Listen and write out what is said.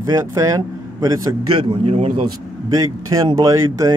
Vent fan, but it's a good one. You know, one of those big 10 blade things.